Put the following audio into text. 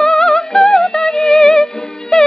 くたぎ。